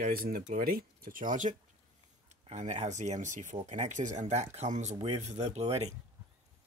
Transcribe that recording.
Goes in the Bluetti to charge it, and it has the MC4 connectors, and that comes with the Bluetti.